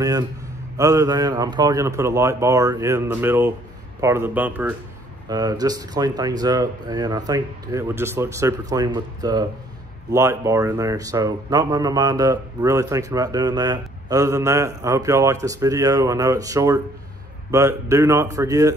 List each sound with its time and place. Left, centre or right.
0.7 s speech: centre